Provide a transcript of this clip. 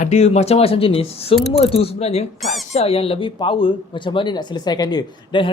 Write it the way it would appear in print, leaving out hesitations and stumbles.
Ada macam-macam jenis. Semua tu sebenarnya Kak Syah yang lebih power macam mana nak selesaikan dia. Dan